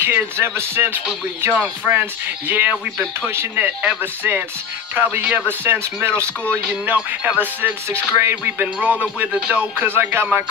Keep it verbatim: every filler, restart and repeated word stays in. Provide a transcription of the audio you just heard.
Kids ever since we were young friends. Yeah, we've been pushing it ever since. Probably ever since middle school, you know. Ever since sixth grade, we've been rolling with it though. Cause I got my